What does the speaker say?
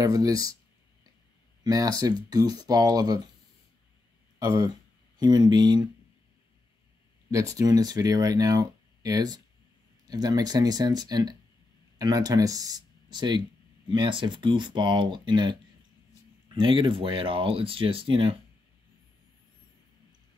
Whatever this massive goofball of a human being that's doing this video right now is, if that makes any sense. And I'm not trying to say massive goofball in a negative way at all. It's just, you know,